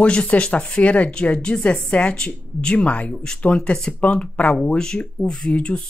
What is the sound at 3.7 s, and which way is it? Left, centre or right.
Speech, centre.